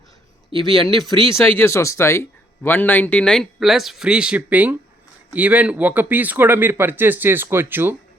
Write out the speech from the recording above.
ఇవి అన్ని free sizes వస్తాయి. 199 plus free shipping. Even ఒక పీస్ కూడా మీరు పర్చేస్ చేసుకోవచ్చు.